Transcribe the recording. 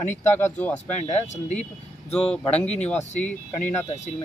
अनीता का जो हस्बैंड है संदीप, जो भड़ंगी निवासी कनीना तहसील में।